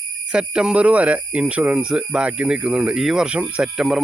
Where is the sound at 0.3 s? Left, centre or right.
Centre.